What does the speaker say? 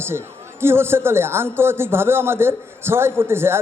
কি হচ্ছে তাহলে আন্তর্জাতিকভাবেও আমাদের ছড়াই পড়তেছে।